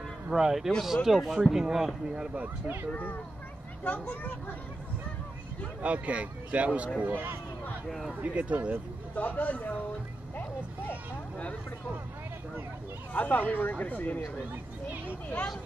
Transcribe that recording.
Right. It was still freaking long. We had about 2:30. Okay, that was cool. You get to live. It's all done now. That was quick, huh? Yeah, that was pretty cool. I thought we weren't going to see any of it.